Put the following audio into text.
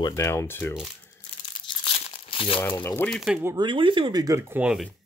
It down to, you know, I don't know. What do you think, Rudy, what do you think would be a good quantity?